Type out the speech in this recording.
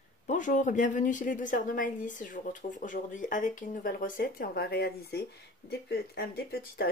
Bonjour, bienvenue chez les douceurs de Maïlis. Je vous retrouve aujourd'hui avec une nouvelle recette et on va réaliser des petits.